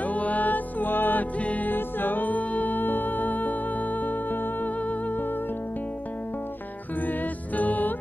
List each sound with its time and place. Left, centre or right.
0.0 s music: left
1.4 s music: left
1.7 s music: left
7.1 s music: left